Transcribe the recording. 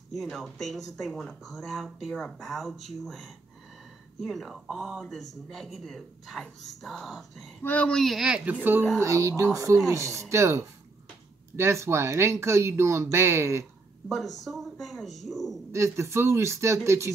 You know, things that they want to put out there about you and, you know, all this negative type stuff. And, well, when you act the fool and you do foolish stuff, that's why. It ain't because you doing bad. But as soon as you... It's the foolish stuff that you